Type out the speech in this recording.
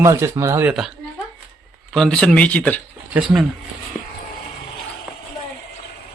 मला चष्मा राहू दे आता. पुन्हा दिसन मी तर चष्मे ना.